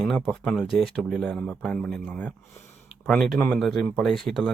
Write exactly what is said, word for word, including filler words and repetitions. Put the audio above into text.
Puff panel ஜேஎஸ்டபிள்யூவில் நம்ம plan பண்ணியிருந்தோங்க. பண்ணிவிட்டு நம்ம இந்த பழைய ஷீட்டெல்லாம்.